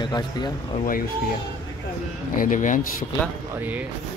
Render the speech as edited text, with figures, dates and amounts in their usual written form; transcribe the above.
आकाश भैया और वो आयुष भैया, ये दिव्यांश शुक्ला और ये।